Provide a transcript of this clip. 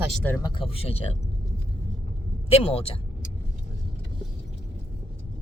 Saçlarıma kavuşacağım. Değil mi Olcan?